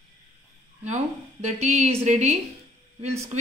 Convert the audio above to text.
Now the tea is ready. We'll squeeze.